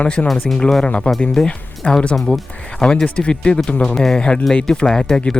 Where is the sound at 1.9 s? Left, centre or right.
Left.